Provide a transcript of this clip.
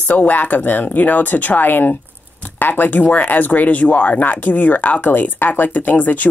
So whack of them, you know, to try and act like you weren't as great as you are, not give you your accolades, act like the things that you